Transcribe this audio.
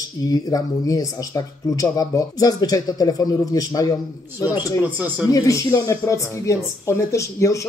I RAMu nie jest aż tak kluczowa, bo zazwyczaj te telefony również mają raczej procesor, niewysilone procki, więc one też nie osiągają.